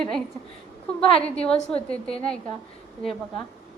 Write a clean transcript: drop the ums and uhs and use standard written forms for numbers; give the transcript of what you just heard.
फिरायचं. खूप भारी दिवस होते ते, नाही का? हे बघा.